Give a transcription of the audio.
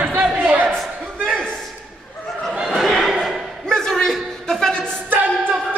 Everywhere. What's this? King, misery, the fetid stench of